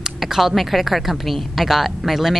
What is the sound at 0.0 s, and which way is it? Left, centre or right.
A woman's voice, centre.